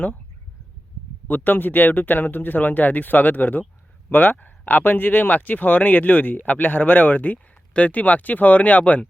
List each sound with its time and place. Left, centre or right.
1.3 s speech: left